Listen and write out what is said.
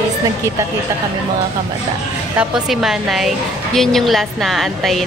Nagkita-kita kami mga kamata. Tapos si Manay, yun yung last na aantayin.